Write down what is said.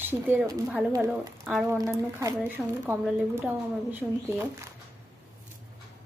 শীতের ভালো ভালো আরও অন্যান্য খাবারের সঙ্গে কমলা লেবুটাও আমার ভীষণ প্রিয়।